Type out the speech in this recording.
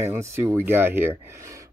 Let's see what we got here.